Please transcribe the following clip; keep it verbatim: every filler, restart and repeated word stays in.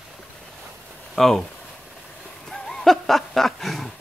Oh.